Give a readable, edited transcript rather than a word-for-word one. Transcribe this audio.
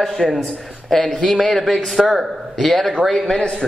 Questions, and he made a big stir. He had a great ministry.